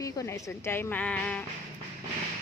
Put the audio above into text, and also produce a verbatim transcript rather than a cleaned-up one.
พี่คนไหนสนใจมา